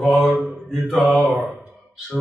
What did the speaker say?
Bhagavad Gita or